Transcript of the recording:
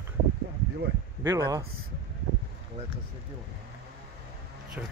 Bilo je. Bilo, a? Letos je bilo.